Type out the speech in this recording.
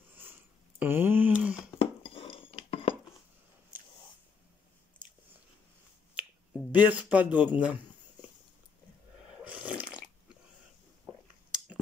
Бесподобно.